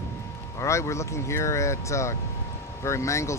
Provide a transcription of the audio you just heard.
All right, we're looking here at very mangled